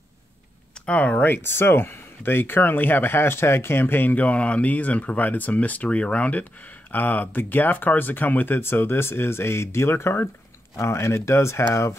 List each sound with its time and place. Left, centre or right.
0.8 s speech: left
1.2 s speech: left